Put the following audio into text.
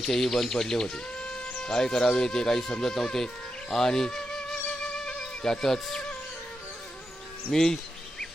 तेही बंद पडले होते. काय करावे ते काही समजत नव्हते आणि त्यातच मी.